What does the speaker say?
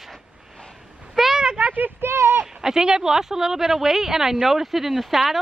Finn, I got your stick. I think I've lost a little bit of weight and I noticed it in the saddle.